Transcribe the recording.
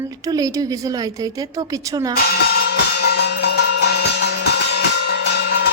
একটু লেট হয়ে গেছিলো আইতে আইতে, তো কিচ্ছু না।